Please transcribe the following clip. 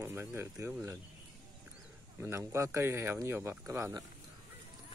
Mấy ngày tưới một lần. Mà nắng quá cây héo nhiều các bạn ạ.